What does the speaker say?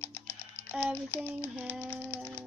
Everything has.